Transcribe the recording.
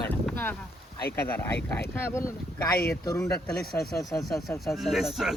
हा हा. ऐका जरा, ऐका ऐका. हा, बोला ना. काय आहे, तरुण रक्त लय सळसळ सळसळ सळसळ सळसळ.